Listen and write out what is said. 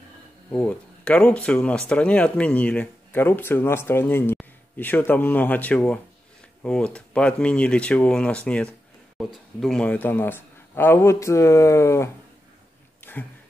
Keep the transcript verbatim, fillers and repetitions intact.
Вот. Коррупцию у нас в стране отменили. Коррупции у нас в стране нет. Еще там много чего. Вот. Поотменили, чего у нас нет. Вот. Думают о нас. А вот э,